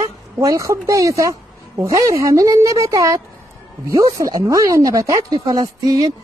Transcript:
والخبيزة وغيرها من النباتات. بيوصل أنواع النباتات في فلسطين.